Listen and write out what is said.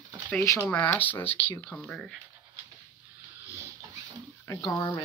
A facial mask that's cucumber. A garment.